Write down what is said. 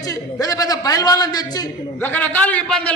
పెద్ద పెద్ద పైల్వాళ్ళని తెచ్చి రకరకాల ఇబ్బందులు.